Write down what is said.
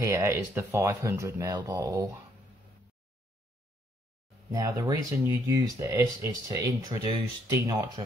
Here is the 500ml bottle. Now the reason you use this is to introduce